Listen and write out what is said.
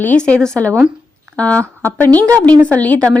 சேது சொல்லவும், அப்ப நீங்க அப்படின்னு சொல்லி தமிழ்.